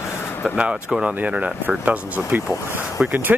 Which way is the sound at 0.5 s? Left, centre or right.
Centre.